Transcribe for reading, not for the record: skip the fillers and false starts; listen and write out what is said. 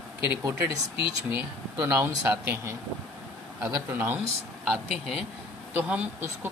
कि reported speech में pronounce आते हैं। अगर प्रोनाउंस आते हैं तो हम उसको